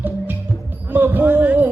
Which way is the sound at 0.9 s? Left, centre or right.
Right.